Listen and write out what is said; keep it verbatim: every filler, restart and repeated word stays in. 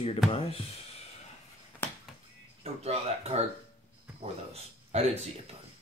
Your demise. Don't draw that card. Or those. I didn't see it, but.